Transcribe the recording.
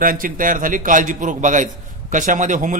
Branching तयार झाली, काळजीपूर्वक बघायचं कशामध्ये.